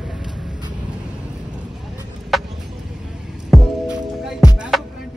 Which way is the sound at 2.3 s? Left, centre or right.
Centre.